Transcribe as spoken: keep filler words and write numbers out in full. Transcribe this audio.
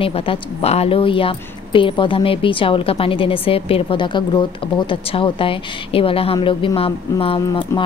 नहीं पता, बालों या पेड़ पौधा में भी चावल का पानी देने से पेड़ पौधा का ग्रोथ बहुत अच्छा होता है। ये वाला हम लोग भी माँ माँ माँ।